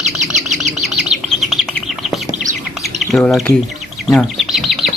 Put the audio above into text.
Yo lagi. Nya.